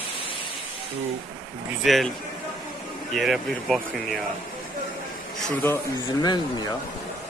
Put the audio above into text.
Şu güzel yere bir bakın ya. Şurada yüzülmez mi ya?